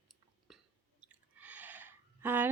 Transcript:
আর।